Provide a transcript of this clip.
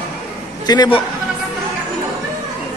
Sini, Bu.